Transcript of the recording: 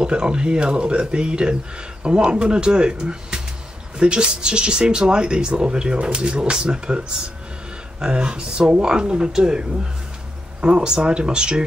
Bit on here, a little bit of beading. And what I'm going to do, they just you seem to like these little videos, these little snippets. So what I'm going to do, I'm outside in my studio.